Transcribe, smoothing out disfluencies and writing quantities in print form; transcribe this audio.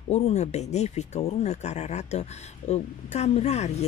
O rună benefică, o rună care arată cam rar.